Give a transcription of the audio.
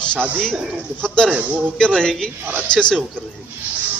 शादी तो मुक़द्दर है, वो होकर रहेगी और अच्छे से होकर रहेगी।